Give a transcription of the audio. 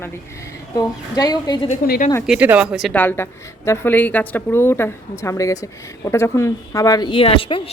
তো যাই হোক, এই যে দেখুন এটা না কেটে দেওয়া হয়েছে ডালটা, যার ফলে এই গাছটা পুরোটা ঝামড়ে গেছে। ওটা যখন আবার ইয়ে আসবে।